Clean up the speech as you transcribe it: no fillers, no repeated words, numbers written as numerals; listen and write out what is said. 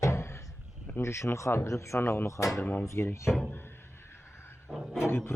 Önce şunu kaldırıp sonra onu kaldırmamız gerekiyor. Çünkü.